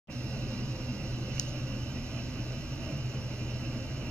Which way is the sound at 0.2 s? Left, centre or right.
Left.